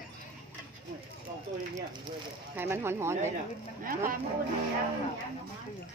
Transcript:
ให้มันฮ้อนๆ เลย